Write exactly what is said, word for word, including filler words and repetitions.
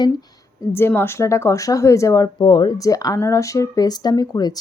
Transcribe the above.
যে মশলাটা কষা হয়ে যাওয়ার পর যে আনারসের পেস্ট আমি করেছি।